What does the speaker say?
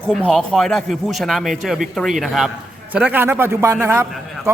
คุมหอคอยได้คือผู้ชนะ Major Victory นะครับสถานการณ์ณปัจจุบันนะครับ